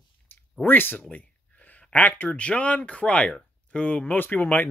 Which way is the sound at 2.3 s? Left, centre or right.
Left.